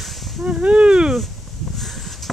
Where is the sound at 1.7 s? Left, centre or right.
Centre.